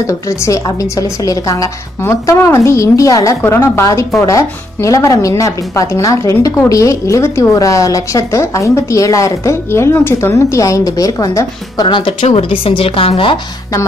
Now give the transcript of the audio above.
தொற்றுச்சு அப்படின்னு சொல்லியிருக்காங்க. மொத்தமா வந்து இந்தியால கொரோனா பாதிப்போட நிலவரம் என்ன அப்படின்னு பாத்தீங்கன்னா 2,71,57,795 பேருக்கு வந்து கொரோனா தொற்று உறுதி செஞ்சிருக்காங்க. நம்ம